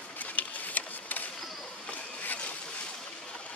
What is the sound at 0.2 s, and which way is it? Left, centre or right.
Printer, left.